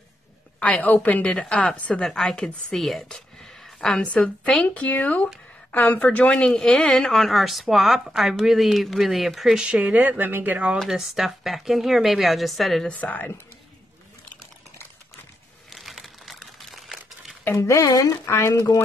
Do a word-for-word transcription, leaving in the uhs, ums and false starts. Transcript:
I opened it up so that I could see it. Um, so thank you um, for joining in on our swap. I really, really appreciate it. Let me get all this stuff back in here. Maybe I'll just set it aside. And then I'm going